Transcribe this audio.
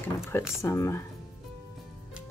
I'm gonna put some